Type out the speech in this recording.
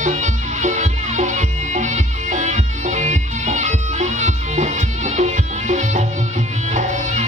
(no speech)